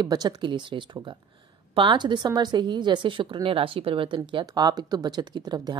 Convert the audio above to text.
बचत के लिए श्रेष्ठ होगा। 5 दिसंबर से ही जैसे शुक्र ने राशि परिवर्तन किया तो आप एक तो बचत की तरफ ध्यान।